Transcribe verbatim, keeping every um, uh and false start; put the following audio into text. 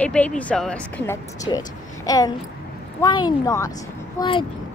A Babies R Us connected to it. And why not? Why?